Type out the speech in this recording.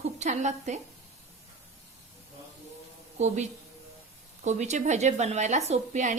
खूप छान लागते. कोबीचे भजे बनवायला सोपी आणि